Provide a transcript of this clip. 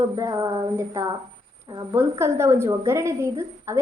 ಉಂದೆತ್ತ ಬೊಲ್ಕಲ್ದ ಒಂಜಿ ಒಗ್ಗರಣೆ ದೀದ್. ಅವೇ.